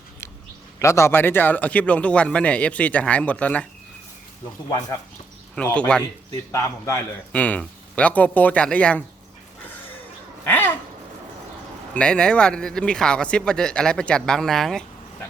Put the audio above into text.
แล้วต่อไปนี้จะเอาคลิปลงทุกวันไหมเนี่ย FC จะหายหมดแล้วนะ ลงทุกวันครับ ลงทุกวัน ต่อไปติดตามผมได้เลย แล้ว GoPro จัดได้ยัง ฮะ ไหนไหนว่ามีข่าวกระซิบว่าจะอะไรไปจัดบางนาไง จัด